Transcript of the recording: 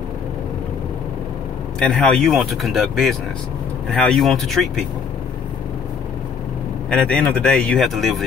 And how you want to conduct business and how you want to treat people. And at the end of the day, you have to live with